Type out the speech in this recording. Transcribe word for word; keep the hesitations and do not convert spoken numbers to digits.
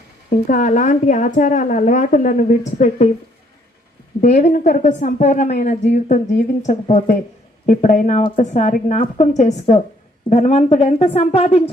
ఇంకా అలాంటి ఆచారాల అలవాటులను విడిచిపెట్టి దేవుని కొరకు సంపూర్ణమైన జీవితం జీవించకపోతే, ఇప్పుడైనా ఒక్కసారి జ్ఞాపకం చేసుకో. ధనవంతుడు ఎంత సంపాదించు.